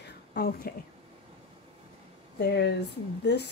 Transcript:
Okay. There's this